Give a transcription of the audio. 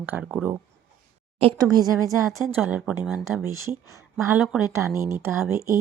লঙ্কার গুঁড়ো। একটু ভেজা ভেজা আছে, জলের পরিমাণটা বেশি, ভালো করে টানিয়ে নিতে হবে। এই।